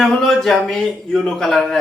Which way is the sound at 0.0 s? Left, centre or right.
Centre.